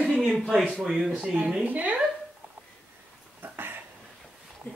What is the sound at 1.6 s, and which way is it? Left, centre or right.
Speech, right.